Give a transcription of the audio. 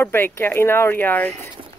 Backyard, in our yard.